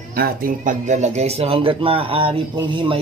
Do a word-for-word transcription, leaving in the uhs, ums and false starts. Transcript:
Ating paglalagay. So hanggat maaari pong himay.